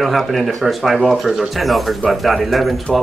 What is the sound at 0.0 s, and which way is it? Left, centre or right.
Speech, centre.